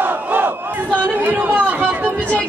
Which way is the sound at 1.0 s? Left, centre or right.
Right.